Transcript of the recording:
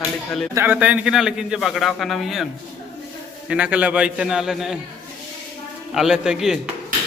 Khali khali. Tare tain kina lekin je bagdaw kana miyan. Ena kele bai tana ale ne. Ale tegi.